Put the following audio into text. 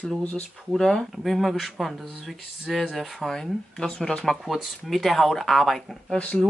Loses Puder. Da bin ich mal gespannt. Das ist wirklich sehr, sehr fein. Lassen wir das mal kurz mit der Haut arbeiten. Das